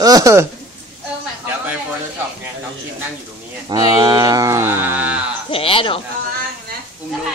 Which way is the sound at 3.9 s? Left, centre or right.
Centre.